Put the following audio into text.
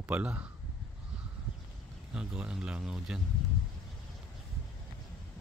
Pala. Nagawa ng langaw dyan.